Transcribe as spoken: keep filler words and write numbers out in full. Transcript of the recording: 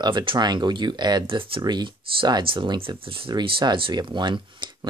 Of a triangle, you add the three sides, the length of the three sides. So you have one.